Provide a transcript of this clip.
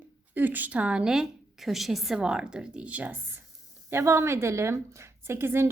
3 tane köşesi vardır diyeceğiz. Devam edelim. 8.